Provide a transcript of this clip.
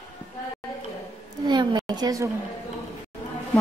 Tiếp theo mình sẽ dùng.